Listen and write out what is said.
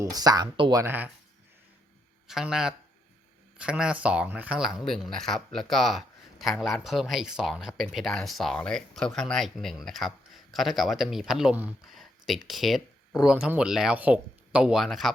3 ตัวนะฮะ ข้างหน้า 2นะข้างหลัง1นะครับ แล้วก็ทางร้านเพิ่มให้อีก2นะครับ เป็นเพดาน2และเพิ่มข้างหน้าอีก1นะครับก็เท่ากับว่าจะมีพัดลมติดเคสรวมทั้งหมดแล้ว 6 ตัวนะครับ